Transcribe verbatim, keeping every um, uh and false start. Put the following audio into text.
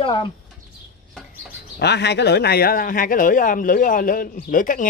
Đó, hai cái lưỡi này, hai cái lưỡi lưỡi lưỡi, lưỡi cắt ngang.